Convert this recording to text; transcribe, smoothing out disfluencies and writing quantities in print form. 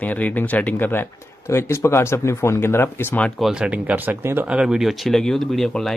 हैं, rating setting कर रहा है। तो इस प्रकार से अपने फ़ोन के अंदर आप smart call setting कर सकते हैं। तो अगर वीडियो अच्छी लगी हो तो वीडियो को लाइक।